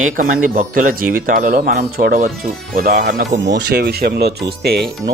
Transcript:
అనేక మంది భక్తుల జీవితాలలో మనం చూడవచ్చు. ఉదాహరణకు మోషే విషయంలో చూస్తే